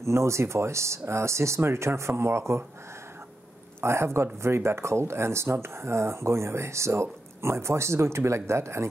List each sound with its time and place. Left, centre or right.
0.0 s speech: right
3.8 s speech: right